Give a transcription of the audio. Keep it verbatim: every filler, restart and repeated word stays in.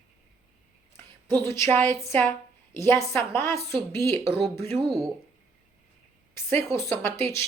Получається, я сама собі роблю психосоматичні.